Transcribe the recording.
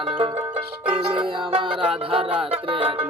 আলো, তুমি আমার আধা রাত্রে এক।